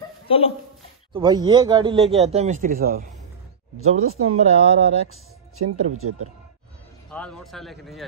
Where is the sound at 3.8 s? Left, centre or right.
Right.